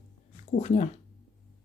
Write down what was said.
Кухня.